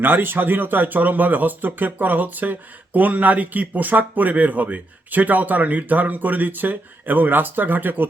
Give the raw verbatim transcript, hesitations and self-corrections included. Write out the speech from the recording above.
নারী স্বাধীনতায় চরমভাবে হস্তক্ষেপ করা হচ্ছে। কোন নারী কি পোশাক পরে বের হবে সেটাও তারা নির্ধারণ করে দিচ্ছে এবং রাস্তাঘাটে কোথাও।